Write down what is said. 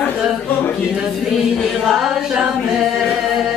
Qui ne finira jamais.